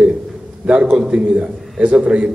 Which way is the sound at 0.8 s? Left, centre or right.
Right.